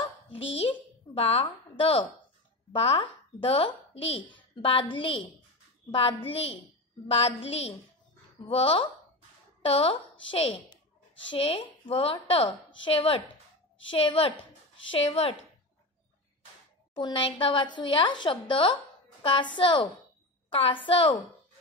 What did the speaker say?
ली बा द, बा द ली, बादली, बादली, बादली. व ट शे, शे व ट, शेवट, शेवट, शेवट. पुन्हा एकदा वाचूया शब्द. कासव, कासव.